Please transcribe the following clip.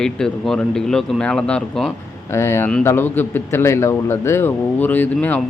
Wait இருக்கும். 2 கிலோவுக்கு மேலே தான் இருக்கும். அந்த அளவுக்கு பித்தளையில் உள்ளது. ஒவ்வொரு இதுவுமே.